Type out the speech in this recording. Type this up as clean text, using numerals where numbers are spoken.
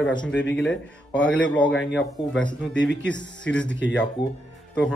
वैष्णो देवी के लिए, और अगले व्लॉग आएंगे आपको वैष्णो देवी की सीरीज दिखेगी आपको। तो।